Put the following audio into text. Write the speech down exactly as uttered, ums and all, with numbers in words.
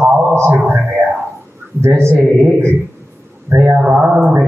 भाव से भर गया, जैसे एक दयावान।